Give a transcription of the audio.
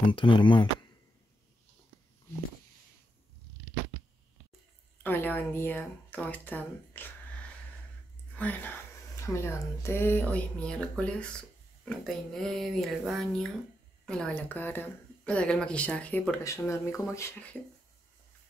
Ponte normal. Hola, buen día, ¿cómo están? Bueno, ya me levanté, hoy es miércoles, me peiné, vine al baño, me lavé la cara, me saqué el maquillaje porque ayer me dormí con maquillaje.